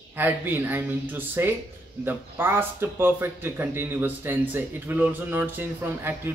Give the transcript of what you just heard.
Had been, I mean to say the past perfect continuous tense. It will also not change from active.